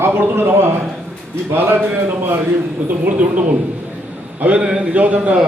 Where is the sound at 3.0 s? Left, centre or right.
Right.